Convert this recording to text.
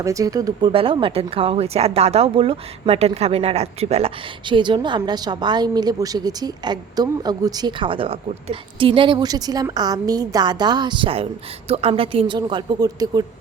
যেহেতু দুপুরবেলাও মাটন খাওয়া হয়েছে, আর দাদাও বললো মাটন খাবে না রাত্রিবেলা, সেই জন্য আমরা সবাই মিলে বসে গেছি একদম গুছিয়ে খাওয়া দাওয়া করতে। ডিনারে বসেছিলাম আমি, দাদা আর সায়ন। তো আমরা তিনজন গল্প করতে করতে।